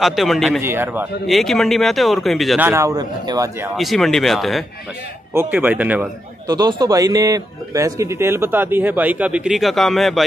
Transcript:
आते हो मंडी में? जी, हर बार। एक ही मंडी में आते हो और कहीं भी जाते हो? ना, फतेहाबाद। इसी मंडी में आते हैं। ओके भाई, धन्यवाद। तो दोस्तों भाई ने भैंस की डिटेल बता दी है, भाई का बिक्री का काम है। भाई।